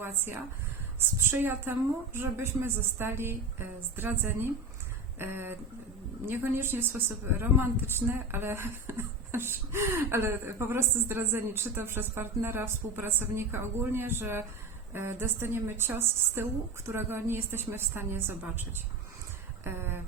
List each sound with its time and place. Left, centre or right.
0.0 s a woman's voice: right
19.6 s a woman's voice: right